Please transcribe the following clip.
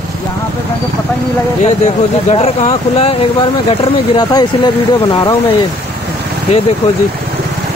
यहाँ पे मुझे पता ही नहीं लगा। ये देखो जी गटर कहाँ खुला है। एक बार मैं गटर में गिरा था, इसलिए वीडियो बना रहा हूँ मैं। ये देखो जी।